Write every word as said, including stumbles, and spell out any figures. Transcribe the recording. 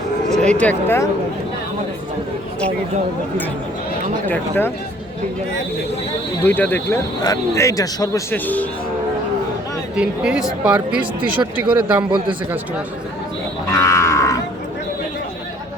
এইটা একটা, এটা একটা, দুইটা দেখলে, আর এইটা সর্বশেষ। তিন piece per piece তেষট্টি করে দাম বলতেছে কাস্টমার।